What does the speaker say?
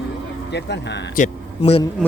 7,500 70,000